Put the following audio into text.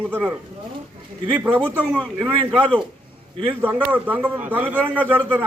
అమ్ముతున్నారు. ఇది ప్రభుత్వం నిర్ణయం కాదు, ఇది దొంగతనంగా జరుగుతున్న.